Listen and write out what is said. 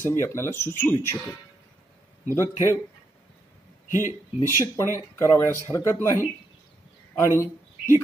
मी आपल्याला सुचवू इच्छितो. मुदत ठेव ही निश्चितपणे करावयास हरकत नाही आणि ती.